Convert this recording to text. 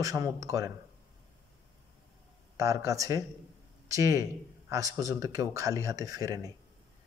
তোষামোদ করেন। তার কাছে চেয়ে আজ পর্যন্ত কেউ খালি হাতে ফেরেনি।